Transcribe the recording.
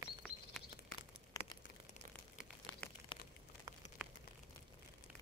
(no speech)